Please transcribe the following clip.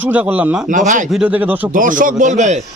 প্রশংসা করলাম না, দর্শক ভিডিও দেখে দর্শক দর্শক বলবে।